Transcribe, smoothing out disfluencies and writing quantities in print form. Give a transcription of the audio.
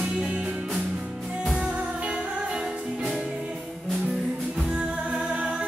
है आज ये घड़ियाँ।